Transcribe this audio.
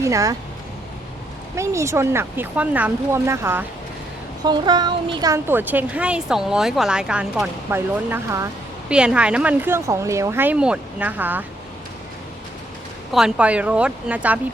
นะ ไม่มีชนหนักพลิกคว่ำน้ำท่วมนะคะ ของเรามีการตรวจเช็คให้ 200 กว่ารายการก่อนปล่อยรถนะคะ เปลี่ยนถ่ายน้ำมันเครื่องของเหลวให้หมดนะคะ ก่อนปล่อยรถนะจ๊ะพี่